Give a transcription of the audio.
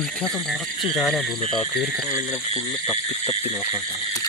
കുഴിക്കകത്ത് നിറച്ച് ബ്രാലാന്ന് തോന്നുന്നു കേട്ടോ. കയറി നമ്മളിങ്ങനെ ഫുള്ള് തപ്പി തപ്പി നോക്കണം കേട്ടോ.